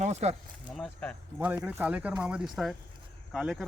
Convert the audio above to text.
नमस्कार. नमस्कार. तुम्हाला इकडे कालेकर मामा दिसत आहेत. कालेकर.